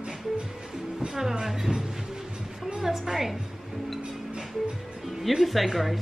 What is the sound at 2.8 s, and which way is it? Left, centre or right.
Speech, centre.